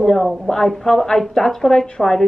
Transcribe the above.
No, that's what I try to